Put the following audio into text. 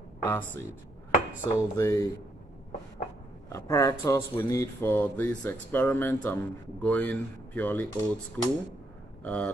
acid. So the apparatus we need for this experiment, I'm going purely old school.